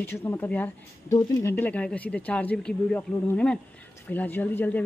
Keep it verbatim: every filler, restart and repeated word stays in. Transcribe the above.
तो मतलब यार दो तीन घंटे लगाएगा सीधे चार जी बी की वीडियो अपलोड होने में। तो फिलहाल जल्दी जल्दी।